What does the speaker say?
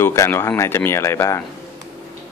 ดูกันว่าข้างในจะมีอะไรบ้าง